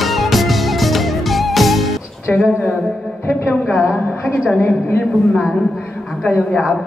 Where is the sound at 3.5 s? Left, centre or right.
Centre.